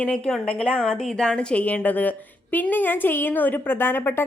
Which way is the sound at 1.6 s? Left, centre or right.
Left.